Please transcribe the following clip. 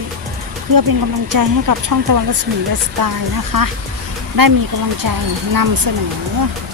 เพื่อเป็นกำลังใจให้กับช่องตะวันรัศมีไลฟ์สไตล์นะคะ ได้มีกำลังใจนำเสนอ